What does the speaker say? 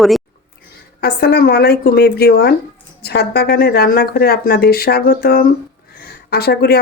করি। আসসালামু আলাইকুম এভরিওয়ান, ছাদ বাগানের রান্নাঘরে আপনাদের স্বাগতম। আশা করি।